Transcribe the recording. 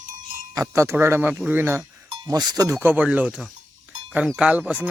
आत्ता थोड्या टायमापूर्वी ना मस्त धुकं पडलं होतं, कारण कालपासून.